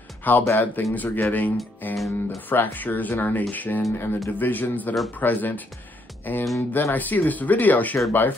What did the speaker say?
How bad things are getting and the fractures in our nation and the divisions that are present. And then I see this video shared by a